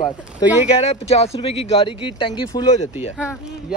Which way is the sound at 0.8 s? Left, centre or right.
Left.